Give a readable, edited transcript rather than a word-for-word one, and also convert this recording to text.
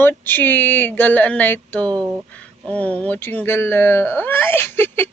Mochi, gala na ito. Oh, moching gala. Ay!